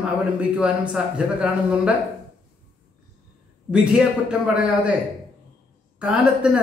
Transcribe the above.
അവലംബിക്കുവാനും സാധ്യത കാണുന്നുണ്ട്. വിധിയെ കുറ്റം പറയാതെ കാലത്തിന്.